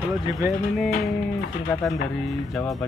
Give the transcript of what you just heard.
Kalau JBM ini singkatan dari Jawa.